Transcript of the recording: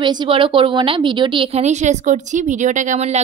বেশি বড় করব না, ভিডিওটি এখানেই শেষ করছি। ভিডিওটা কেমন লাগলো?